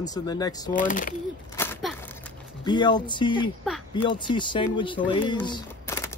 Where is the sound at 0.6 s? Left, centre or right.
Left.